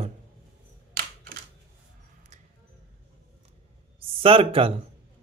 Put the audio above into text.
Circle.